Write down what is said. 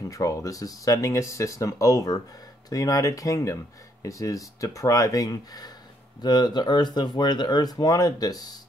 Control. This is sending a system over to the United Kingdom. This is depriving the Earth of where the Earth wanted this.